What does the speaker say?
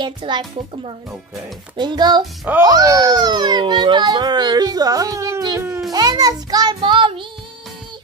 Get to like Pokemon. Okay. Ringo. Oh, reverse. And a Skarmory.